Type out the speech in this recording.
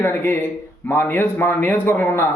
మా నియోజకవర్గంలో ఉన్న.